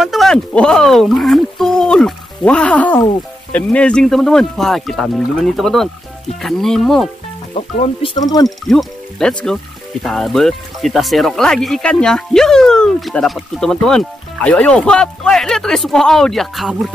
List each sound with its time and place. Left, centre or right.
0.0 s speech: centre
7.5 s speech: left
8.5 s speech: centre